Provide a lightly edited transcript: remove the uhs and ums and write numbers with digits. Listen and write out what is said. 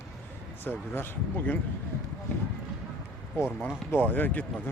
Sevgiler. Bugün ormana, doğaya gitmedim.